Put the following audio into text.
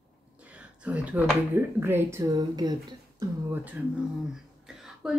So it will be great to get watermelon. Well,